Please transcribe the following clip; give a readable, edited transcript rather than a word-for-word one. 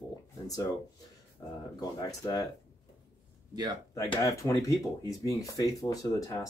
And so going back to that, that guy of 20 people, he's being faithful to the task.